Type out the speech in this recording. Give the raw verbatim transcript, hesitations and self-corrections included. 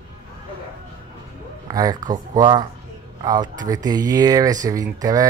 Ecco qua, altre teiere se vi interessa.